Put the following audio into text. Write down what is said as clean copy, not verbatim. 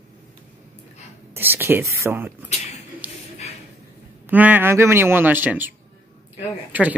This kid thought. Alright, I'm giving you one last chance. Okay. Try to kill.